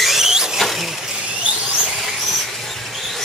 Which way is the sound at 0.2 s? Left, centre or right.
Centre.